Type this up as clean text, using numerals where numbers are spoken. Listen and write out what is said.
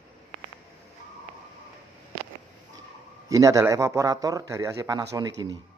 Ini adalah evaporator dari AC Panasonic ini.